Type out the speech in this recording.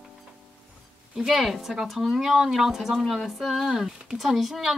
이게 제가 작년이랑 재작년에 쓴 2020년.